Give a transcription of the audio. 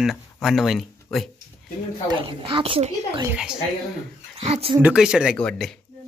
भन्नु बहिनी, ओइ। ढुक्कैश्वर दाइको बर्थडे।